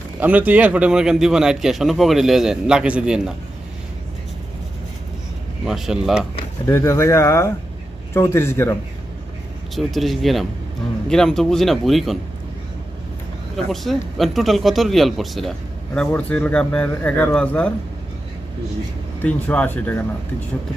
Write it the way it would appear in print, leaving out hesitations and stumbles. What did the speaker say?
আপনি তো এয়ারপোর্টে মনে করেন দিব না, আটকে স্বর্ণ পকেটে লিয়ে যান, লাকেজে দিয়েন না। মাশাল্লাহ। এটা হইতেছে গা 34 গ্রাম। 34 গ্রাম। গ্রাম তো বুঝি না, বুড়ি কোন এটা পড়ছে? টোটাল কত রিয়াল পড়ছে এটা? এটা পড়ছে হলো গিয়ে আপনার 11,380 টাকা, না 370।